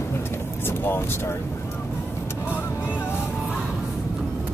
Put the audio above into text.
It's a long start.